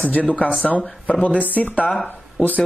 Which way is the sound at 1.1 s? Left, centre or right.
Left.